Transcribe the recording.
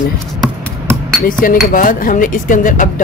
Mix करने के बाद हमने इसके अंदर अब।